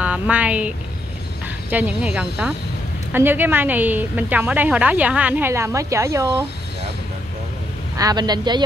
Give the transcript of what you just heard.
Mai cho những ngày gần Tết. Hình như cái mai này mình trồng ở đây hồi đó giờ hả anh, hay là mới chở vô? Dạ, Bình Định. À, Bình Định chở vô.